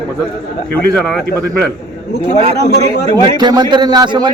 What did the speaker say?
मदत ठेवली जाणार आहे, ती मदत मिळेल. मुख्यमंत्र्यांनी असं.